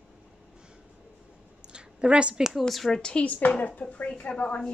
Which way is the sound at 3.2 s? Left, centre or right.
Left.